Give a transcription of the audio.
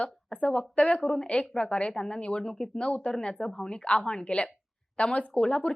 असं वक्तव्य करून एक प्रकारे त्यांना निवडणुकीत न उतरण्याचं भावनिक आवाहन केलंय. त्यामुळेच कोल्हापूर.